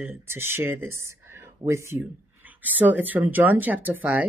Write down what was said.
To share this with you. So it's from John chapter 5.